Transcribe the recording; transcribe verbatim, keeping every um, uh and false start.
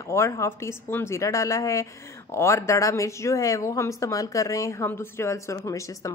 और half tea spoon ज़ीरा डाला है और दड़ा मिर्च जो है वो हम इस्तेमाल कर रहे हैं, हम दूसरे वाले सुरख मिर्च इस्तेमाल।